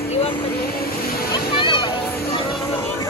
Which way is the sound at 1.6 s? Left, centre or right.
Centre.